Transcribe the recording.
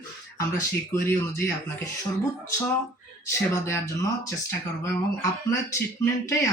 আমরা সেই কোয়েরি অনুযায়ী আপনাকে সর্বোচ্চ সেবা দেওয়ার জন্য চেষ্টা করব এবং আপনার ট্রিটমেন্টটাই।